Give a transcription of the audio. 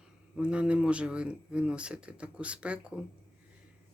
Вона не може виносити таку спеку.